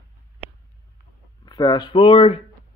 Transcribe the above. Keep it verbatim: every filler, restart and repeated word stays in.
Fast forward.